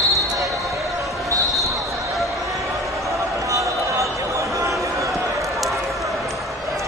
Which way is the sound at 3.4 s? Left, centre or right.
Right.